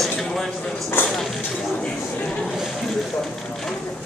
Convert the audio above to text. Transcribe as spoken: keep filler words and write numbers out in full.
You can blame.